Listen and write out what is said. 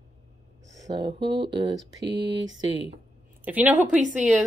So who is PC? If you know who PC is,